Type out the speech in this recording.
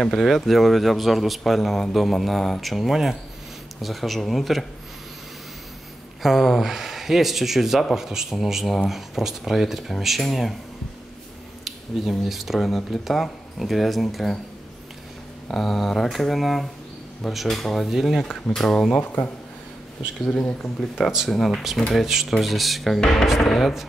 Всем привет! Делаю видеообзор двуспального дома на Чунмоне. Захожу внутрь. Есть чуть-чуть запах, то что нужно просто проветрить помещение. Видим, есть встроенная плита, грязненькая раковина, большой холодильник, микроволновка. С точки зрения комплектации надо посмотреть, что здесь, как дела стоят.